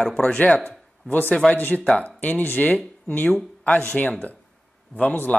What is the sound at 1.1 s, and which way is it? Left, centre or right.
Speech, left.